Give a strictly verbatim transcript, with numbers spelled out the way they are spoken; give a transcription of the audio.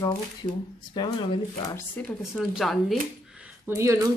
Trovo più, speriamo di non averli persi perché sono gialli. Io non.